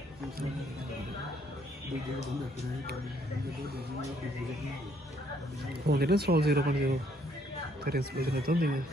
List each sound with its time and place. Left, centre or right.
5.9 s speech: right